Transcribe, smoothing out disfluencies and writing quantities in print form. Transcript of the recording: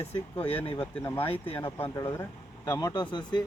Basic ಏನು ಇವತ್ತಿನ ಮಾಹಿತಿ ಏನಪ್ಪ ಅಂತ ಹೇಳಿದ್ರೆ, ಟೊಮೊಟೊ ಸಸಿ.